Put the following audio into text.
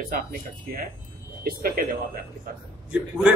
पैसा आपने खर्च किया है, इसका क्या जवाब है आपके पास? ये पूरे।